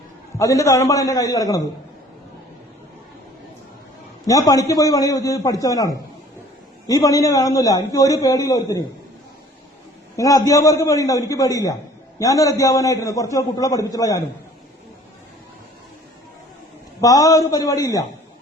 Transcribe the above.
അതിന്റെ തഴമ്പാണ് എന്റെ കയ്യിൽ കിടക്കുന്നത്. ഞാൻ പണിക്ക് പോയി പണി ചെയ്ത് പഠിച്ചവനാണ്. ഈ പണീനെ വേണമെന്നില്ല. എനിക്ക് ഒരു പേടിയില്ല ഒരുത്തിന്. നിങ്ങൾ അധ്യാപകർക്ക് പേടിയുണ്ടാവും, എനിക്ക് പേടിയില്ല. ഞാനൊരു അധ്യാപകനായിട്ടുണ്ട്, കുറച്ച് കുട്ടികളെ പഠിപ്പിച്ചുള്ള ഞാനും. അപ്പൊ ആ ഒരു പരിപാടിയില്ല.